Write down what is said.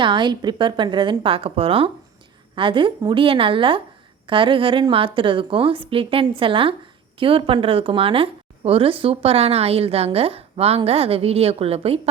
Oil prepare பண்ணுறதுன்னு பார்க்க போகிறோம். அது முடியை நல்லா கருகருன்னு மாற்றுறதுக்கும் ஸ்ப்ளிட்டன்ஸ் எல்லாம் க்யூர் பண்ணுறதுக்குமான ஒரு சூப்பரான ஆயில் தாங்க. வாங்க அதை வீடியோக்குள்ளே போய்.